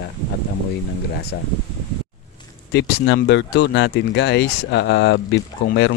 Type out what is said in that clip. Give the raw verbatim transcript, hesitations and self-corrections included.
at amoy ng grasa. Tips number two natin guys, uh, kung mayroong